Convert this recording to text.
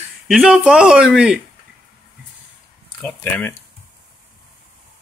He's not following me! God damn it.